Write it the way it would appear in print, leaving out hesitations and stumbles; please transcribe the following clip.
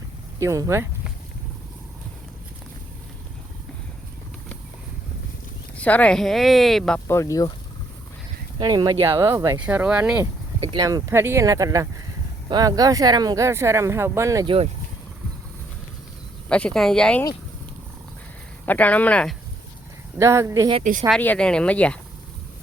કેવું હે. સરે હે બાપો દ્યો, ઘણી મજા આવે હો ભાઈ સરવાની. એટલે આમ ફરીએ ન કરતા ઘસરમ ઘસરમ હાવ બંધ જ હોય, પછી કાંઈ જાય નહીં. અટાણ હમણાં 10 દી હેતી સારી તેણે મજા.